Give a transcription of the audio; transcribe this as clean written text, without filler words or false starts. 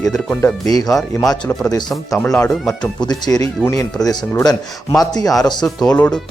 எதிர்கொண்ட பீகார், இமாச்சல பிரதேசம், தமிழ்நாடு மற்றும் புதுச்சேரி யூனியன் பிரதேசங்களுடன் மத்திய அரசு தோளோடு